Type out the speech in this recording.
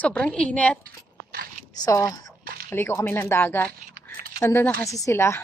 Sobrang init. So, maligo kami ng dagat. Nandun na kasi sila.